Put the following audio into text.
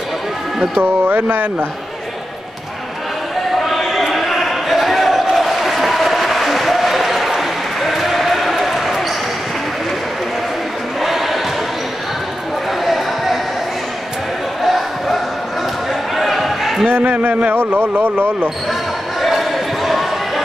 Με το 1-1. Ναι, όλο.